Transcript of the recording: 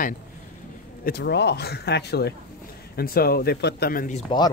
It's raw, actually. And so they put them in these bottles.